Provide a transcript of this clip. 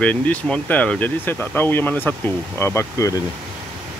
Cavendish, Montel. Jadi saya tak tahu yang mana satu baka dia ni.